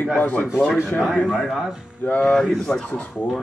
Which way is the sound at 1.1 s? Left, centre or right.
Centre.